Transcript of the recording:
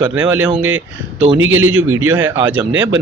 करने वाले होंगे, तो उन्हीं के लिए जो वीडियो है आज हमने।